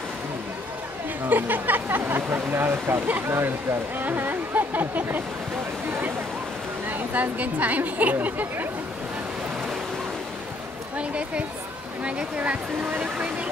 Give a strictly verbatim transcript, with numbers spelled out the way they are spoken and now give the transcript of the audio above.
Oh, no. Now I got it. Now I got it. Uh-huh. Nice. That was good timing. Yeah. Want to go through? Want to go through rocks in the water for me?